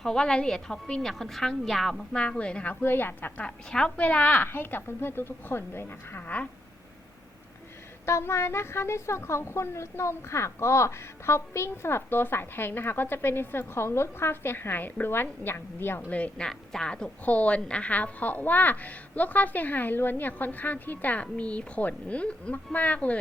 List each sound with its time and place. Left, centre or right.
0.0 s a woman's voice: centre
2.1 s a woman's voice: centre
2.8 s a woman's voice: left
3.7 s a woman's voice: centre
4.4 s a woman's voice: left
6.2 s a woman's voice: left
8.0 s a woman's voice: left
16.0 s a woman's voice: centre
16.5 s a woman's voice: centre